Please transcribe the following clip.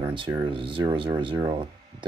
Here is 000.